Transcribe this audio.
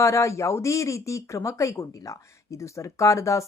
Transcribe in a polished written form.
ಯಾವುದೇ ರೀತಿ ಕ್ರಮ ಕೈಗೊಂಡಿಲ್ಲ. ಇದು ಸರ್ಕಾರದ.